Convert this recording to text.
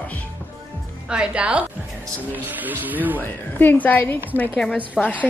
All right, Dal. Okay, so there's a new layer. The anxiety because my camera's flashing.